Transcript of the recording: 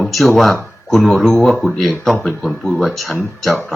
ผมเชื่อว่าคุณรู้ว่าคุณเองต้องเป็นคนพูดว่าฉันจะปรับ